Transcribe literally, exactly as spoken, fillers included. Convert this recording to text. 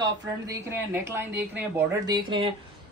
आप फ्रंट देख रहे हैं, नेक लाइन देख रहे हैं, बॉर्डर देख रहे हैं।